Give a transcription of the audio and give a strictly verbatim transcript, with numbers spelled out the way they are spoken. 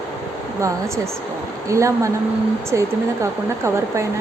బాగా చేసుకోవాలి. ఇలా మనం చేతి మీద కాకుండా కవర్ పైన.